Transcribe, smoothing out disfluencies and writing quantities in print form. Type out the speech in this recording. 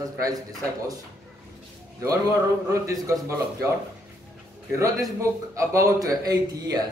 Christ's disciples, the one who wrote this Gospel of John, he wrote this book about 8 years.